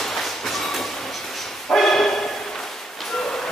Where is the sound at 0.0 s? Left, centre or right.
Centre.